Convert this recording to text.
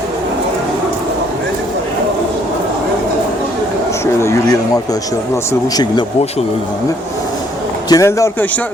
Şöyle yürüyelim arkadaşlar. Burası da bu şekilde boş oluyor genelde. Genelde arkadaşlar.